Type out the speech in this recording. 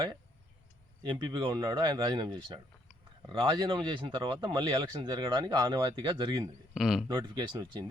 ఎంపీపీగా ఉన్నాడు, ఆయన రాజీనామా చేసినాడు. రాజీనామా చేసిన తర్వాత మళ్ళీ ఎలక్షన్ జరగడానికి ఆనవాయితీగా జరిగింది. నోటిఫికేషన్ వచ్చింది.